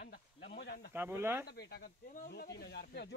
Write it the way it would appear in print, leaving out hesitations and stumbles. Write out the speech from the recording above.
लम्बो जान। क्या बोला? बेटा का 2-3 हजार।